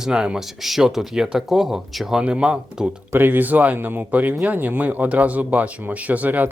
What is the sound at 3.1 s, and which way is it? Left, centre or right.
Speech, right.